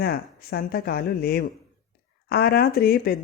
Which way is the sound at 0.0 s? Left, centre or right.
Left.